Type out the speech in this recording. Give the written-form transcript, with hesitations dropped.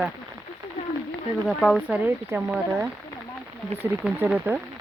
हे बघा, पाऊस आले, त्याच्यामुळं आता दुसरी कोण चलवतं.